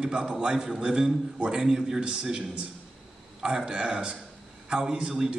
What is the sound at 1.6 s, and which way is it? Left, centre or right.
A man's voice, centre.